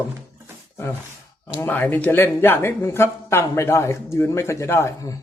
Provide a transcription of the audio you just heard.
ผม น้องใหม่นี่จะเล่นยากนิดนึงครับ ตั้งไม่ได้ ยืนไม่ค่อยจะได้